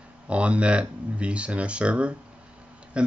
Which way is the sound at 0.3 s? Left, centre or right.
Right.